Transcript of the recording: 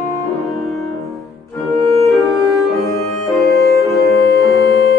(no speech)